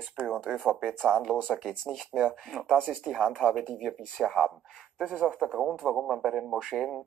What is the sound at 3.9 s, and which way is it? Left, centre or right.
Speech, centre.